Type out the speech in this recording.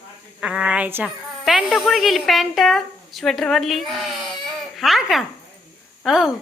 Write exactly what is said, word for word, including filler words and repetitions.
आयच्या, पॅन्ट कुठे गेली? पॅन्ट स्वेटर वरली हा का? हो.